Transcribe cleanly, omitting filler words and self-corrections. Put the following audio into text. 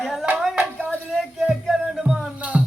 எல்லாம் என் காதிலே கேட்க வேண்டுமா அண்ணா?